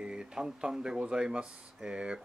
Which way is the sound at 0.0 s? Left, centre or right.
Centre.